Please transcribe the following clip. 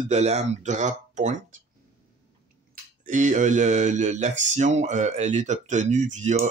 De lame drop point. Et l'action, elle est obtenue via